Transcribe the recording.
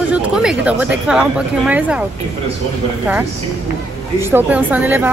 Junto comigo, então vou ter que falar um pouquinho mais alto, tá? Estou pensando em levar